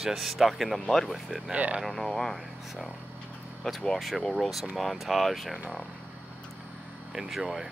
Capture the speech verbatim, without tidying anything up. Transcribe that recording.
Just stuck in the mud with it now. Yeah. I don't know why. So let's wash it. We'll roll some montage and um, enjoy.